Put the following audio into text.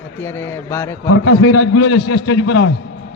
અત્યારે 12 પ્રકાશભાઈ રાજગુરુ છે, સ્ટેજ ઉપર આવે.